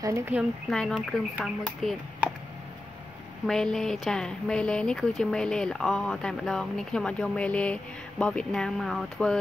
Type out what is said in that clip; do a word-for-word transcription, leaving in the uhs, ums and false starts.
ហើយនេះខ្ញុំណែនាំគ្រឿងផ្សំមួយទៀត មេលេចាមេលេនេះគឺជាមេលេល្អតែម្ដងនេះខ្ញុំអត់យកមេលេរបស់វៀតណាមមកធ្វើ។